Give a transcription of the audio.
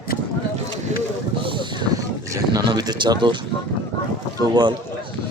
নানাবিধ চাদর, তোয়াল।